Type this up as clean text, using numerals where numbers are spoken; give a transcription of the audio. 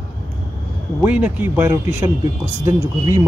Uwei na ki by rotation be president jong ka ri.